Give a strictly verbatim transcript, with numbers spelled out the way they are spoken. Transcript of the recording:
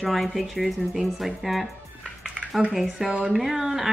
Drawing pictures and things like that. Okay, so now